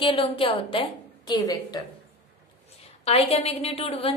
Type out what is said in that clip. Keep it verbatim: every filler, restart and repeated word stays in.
के अलोंग क्या होता है? के वेक्टर। आई का मैग्नीट्यूड वन।